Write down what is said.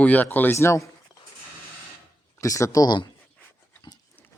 Я коли зняв, після того.